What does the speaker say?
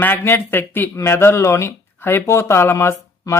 Magnet శక్తి మెదడులోని hypothalamus.